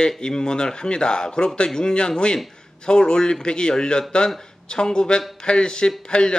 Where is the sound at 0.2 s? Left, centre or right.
Centre.